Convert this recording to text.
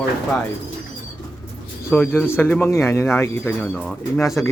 4, 5. So, dyan sa limang yan, yung nakikita nyo, no? Yung nasa